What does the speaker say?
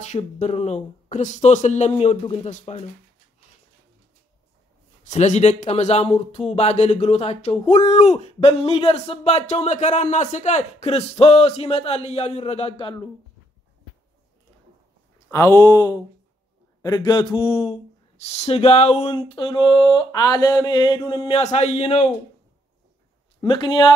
ሽብር ነው። ክርስቶስን ለሚወዱ ግን ተስፋ ነው። ስለዚህ ደቀ መዛሙርቱ በአገልግሎታቸው ሁሉ በሚደርስባቸው መከራና ስቃይ ክርስቶስ ይመጣል እያሉ ይረጋጋሉ። አዎ፣ እርገቱ ስጋውን ጥሎ አለመሄዱን የሚያሳይ ነው። ምክንያት።